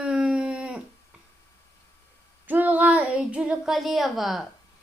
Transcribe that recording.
Gülqaliyeva.